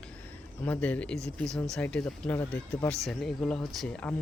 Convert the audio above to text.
আমাদের এই যে পিছন সাইডে আপনারা দেখতে পাচ্ছেন, এগুলো হচ্ছে আম।